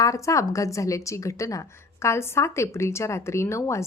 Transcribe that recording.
कारचा अपघात झाल्याची घटना काल 7 एप्रिलच्या रात्री 9 वाजता.